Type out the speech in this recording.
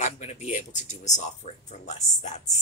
I'm going to be able to do is offer it for less. That's